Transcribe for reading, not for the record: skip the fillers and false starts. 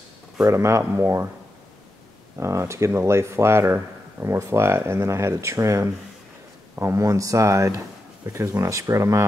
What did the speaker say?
Spread them out more to get them to lay flatter or more flat, and then I had to trim on one side because when I spread them out,